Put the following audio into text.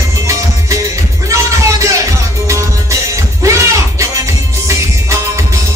Munywani wangye. Hurira.